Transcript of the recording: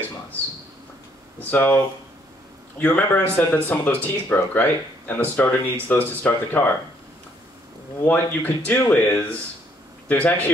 Months. So, you remember I said that some of those teeth broke, right? And the starter needs those to start the car. What you could do is, there's actually